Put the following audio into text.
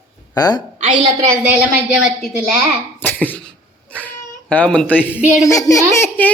हा. आईला त्रास द्यायला मज्जा वाटते तुला. हा म्हणतोय. बेड मधनं.